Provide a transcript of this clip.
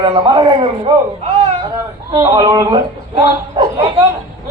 मला काय करू हो? आम्हाला ओळखलं?